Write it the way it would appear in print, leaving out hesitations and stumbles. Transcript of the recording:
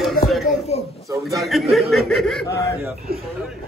So we gotta get the third one. Yeah.